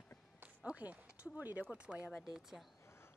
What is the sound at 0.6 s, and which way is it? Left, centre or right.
Speech, centre.